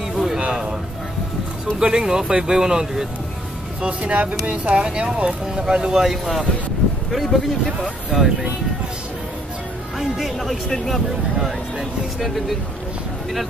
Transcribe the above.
Evo eh. Oo. So, ang galing, no? 5x100. So sinabi mo yun sa akin, ewan ko kung nakaluwa yung akin. Pero iba rin yung tip, ah. Oo, iba yung. Ah, hindi. Naka-extend nga, bro. Oo, extend yung. Extended din.